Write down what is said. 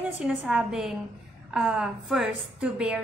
Yung sinasabing first to bear.